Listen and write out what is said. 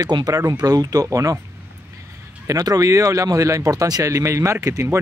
Comprar un producto o no. En otro video hablamos de la importancia del email marketing. Bueno,